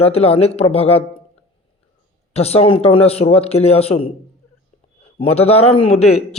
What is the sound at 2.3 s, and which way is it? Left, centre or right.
A man's voice, left.